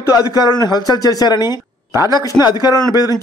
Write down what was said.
అధికారులను హల్చల్ చేశారని, రాధాకృష్ణ అధికారులను బెదిరించి.